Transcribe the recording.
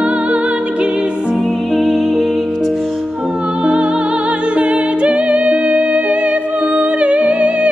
Angesicht, alle die von